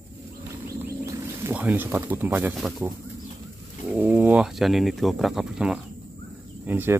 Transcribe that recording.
Wah, ini sobatku tempatnya sobatku. Wah, jangan ini diobrak-abrik sama. Ini saya.